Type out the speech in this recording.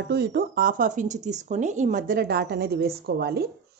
అటు ఇటు half half inch తీసుకొని ఈ మధ్యలో డాట్ అనేది వేసుకోవాలి.